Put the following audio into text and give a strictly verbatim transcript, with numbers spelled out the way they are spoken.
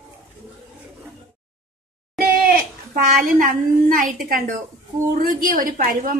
പാല് നന്നായിട്ട് കണ്ടോ കുറുകിയ ഒരു പരുവം.